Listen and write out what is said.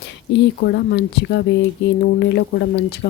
ఇవి కూడా మంచిగా వేగి నూనెలో కూడా మంచిగా.